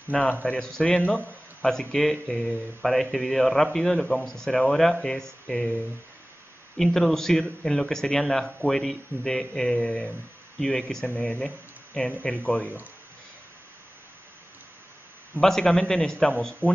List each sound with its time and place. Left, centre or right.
0.1 s speech: centre
0.6 s speech: centre
1.0 s speech: left
1.7 s speech: centre
2.2 s speech: left
2.8 s speech: centre
6.8 s speech: centre; by 10.1 s left
10.6 s speech: centre
15.4 s speech: centre